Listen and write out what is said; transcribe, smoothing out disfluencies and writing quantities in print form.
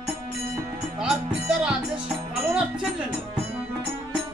তার পিতার আদেশ পালনার্থের জন্য।